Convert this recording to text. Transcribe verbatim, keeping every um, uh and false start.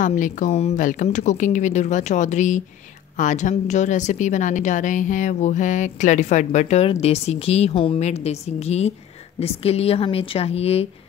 अस्सलाम, welcome to cooking with Urwa Chaudhary. आज हम जो रेसिपी बनाने जा रहे हैं वो है क्लैरिफाइड बटर, देसी घी, होममेड देसी घी, जिसके लिए हमें चाहिए।